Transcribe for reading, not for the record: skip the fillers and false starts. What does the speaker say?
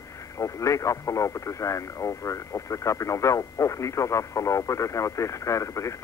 Of leek afgelopen te zijn over of de kaping nou wel of niet was afgelopen. Er zijn wat tegenstrijdige berichten.